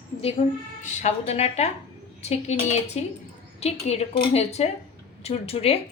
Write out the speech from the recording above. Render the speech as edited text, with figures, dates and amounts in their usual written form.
দেখুন, সাবুদানাটা ছেঁকে নিয়েছি, ঠিক এরকম হয়েছে ঝুরঝুরে।